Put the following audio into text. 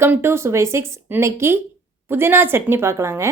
Welcome to Suvai 6. இன்னைக்கு புதினா சட்னி பார்க்கலாங்க.